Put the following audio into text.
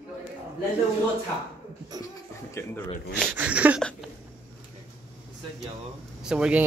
Lemon water. Getting the red one. You said yellow. So we're getting.